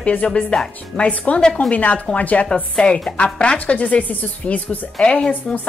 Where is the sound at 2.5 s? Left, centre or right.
Centre; by 4.8 s left.